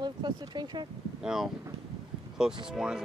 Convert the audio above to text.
Live close to the train track? No. Closest one is